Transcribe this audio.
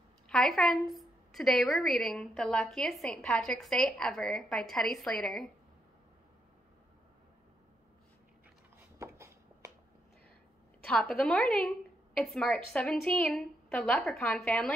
Hi friends! Today we're reading The Luckiest St. Patrick's Day Ever by Teddy Slater. Top of the morning! It's March 17. The Leprechaun family